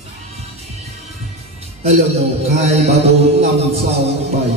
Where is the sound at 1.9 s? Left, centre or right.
Centre.